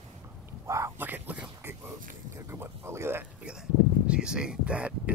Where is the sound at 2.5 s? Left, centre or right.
Right.